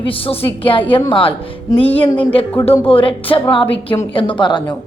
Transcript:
വിശ്വസിക്ക, എന്നാൽ നീയും നിന്റെ കുടുംബവും രക്ഷ പ്രാപിക്കും എന്ന് പറഞ്ഞു.